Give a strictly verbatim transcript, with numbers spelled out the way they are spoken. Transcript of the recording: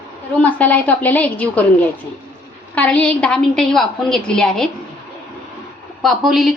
सर्व मसाला आहे तो आपल्याला एकजीव करून घ्यायचा आहे. कारली एक दहा मिनटं ही वाफवून घेतलेली आहेत. वाफवलेली.